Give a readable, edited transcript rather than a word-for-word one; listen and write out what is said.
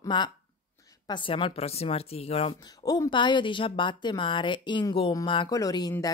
Ma passiamo al prossimo articolo. Un paio di ciabatte mare in gomma colorinda.